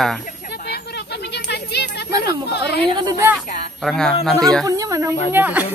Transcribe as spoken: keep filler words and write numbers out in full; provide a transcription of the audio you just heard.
Siapa yang merokok minjem panci? Mana muka orangnya kan tidak? Orangnya nanti ya. Ampunnya mana ampunnya?